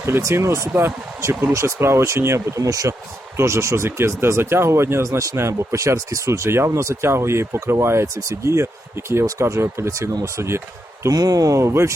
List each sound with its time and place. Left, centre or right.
0.0 s speech: right
11.1 s speech: right